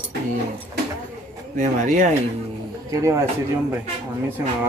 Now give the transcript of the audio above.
Y de María, y ¿qué le iba a decir yo, hombre? A mí se me va.